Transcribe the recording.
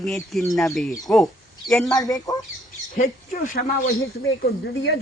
ತಿನ್ನಬೇಕು. ಏನು ಮಾಡಬೇಕು? ಹೆಚ್ಚು ಶ್ರಮ ವಹಿಸಬೇಕು, ದುಡಿಯೋದು.